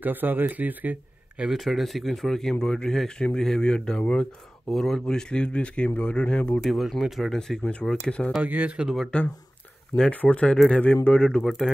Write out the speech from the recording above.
Coughs आ गए sleeves के, heavy thread and sequence work की एम्ब्रॉयडरी है, एक्सट्रीमली हैवी अड्डा वर्क। ओवरऑल पूरी स्लीव्स भी इसकी एम्ब्रॉयडर्ड है बूटी वर्क में thread and sequence work के साथ। आ गया है इसका dupatta, net four sided heavy embroidered dupatta है।